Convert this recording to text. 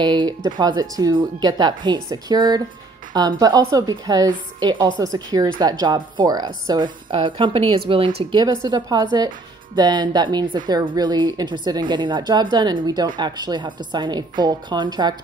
A deposit to get that paint secured, but also because it also secures that job for us. So if a company is willing to give us a deposit, then that means that they're really interested in getting that job done and we don't actually have to sign a full contract.